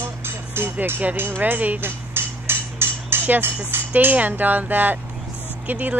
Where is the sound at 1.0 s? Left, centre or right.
Right.